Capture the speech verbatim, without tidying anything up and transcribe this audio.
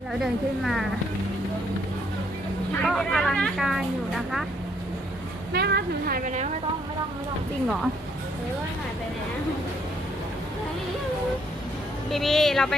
แล้วเดินขึ้นมา ก็อลังการอยู่นะคะ แม่ครับหนูถ่ายไปแล้วไม่ต้องไม่ต้องไม่ต้อง จริงเหรอ เออถ่ายไปแล้ว บีบีเราไป